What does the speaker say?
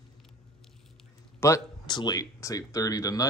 But it's late. It's 8:30 tonight.